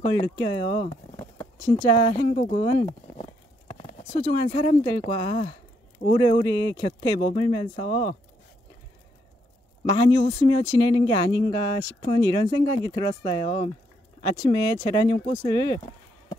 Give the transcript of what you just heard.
걸 느껴요. 진짜 행복은 소중한 사람들과 오래오래 곁에 머물면서 많이 웃으며 지내는 게 아닌가 싶은 이런 생각이 들었어요. 아침에 제라늄 꽃을